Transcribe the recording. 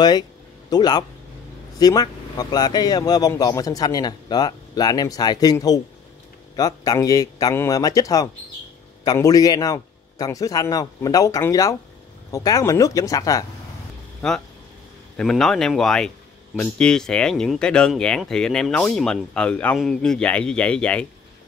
Túi lọc, xi mắt hoặc là cái bông gòn mà xanh xanh này nè. Đó là anh em xài thiên thu. Đó, cần gì? Cần ma chích không? Cần polygen không? Cần suối thanh không? Mình đâu có cần gì đâu. Hồ cá của mình nước vẫn sạch à. Đó. Thì mình nói anh em hoài, mình chia sẻ những cái đơn giản thì anh em nói với mình, ừ ông như vậy như vậy như vậy.